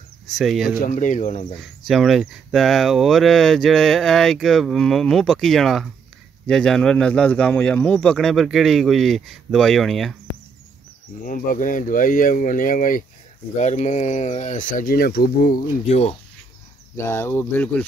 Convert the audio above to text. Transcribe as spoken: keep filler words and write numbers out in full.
सही है। चमड़े ही लवाना पैना। चमड़े। ते होर जेह्ड़े ऐ इक मूंह पक्की जाना जां जानवर नज़ला ज़ुकाम हो जा, मूंह पकने पर केह्ड़ी कोई दवाई होनी ऐ? मूंह पकने दवाई है बनी भाई, गर्म सज्जी ने फुब्बू दियो ते ओह् बिल्कुल।